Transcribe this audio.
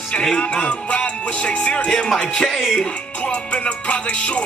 Skate. I'm riding with Shazier in my cave. Grew up in the project, sure.